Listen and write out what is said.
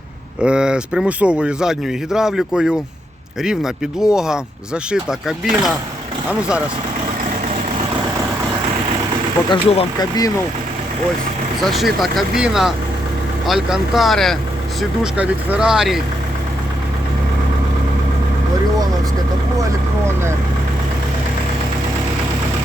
З примусовою задньою гідравлікою, рівна підлога, зашита кабіна. А ну зараз покажу вам кабіну. Ось зашита кабіна, Алькантаре, сідушка від Феррарі, Оріоновське табло електронне.